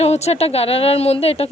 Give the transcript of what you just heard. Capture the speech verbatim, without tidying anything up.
এটা হচ্ছে একটা গারারার মধ্যে, এটা।